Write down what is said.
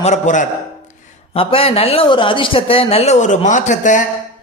அமரப்போறார். அப்ப நல்ல ஒரு அதிர்ஷ்டத்தை, நல்ல ஒரு மாற்றத்தை,